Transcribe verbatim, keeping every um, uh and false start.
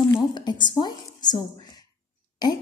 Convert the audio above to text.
Of X Y. So